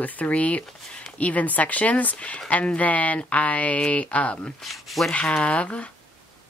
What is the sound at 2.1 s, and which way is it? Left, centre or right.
A woman's voice, left.